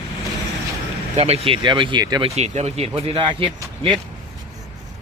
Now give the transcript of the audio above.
จะไปขีดจะไปขีดจะไปขีดจะไปขีดพอดีดาคิดนิด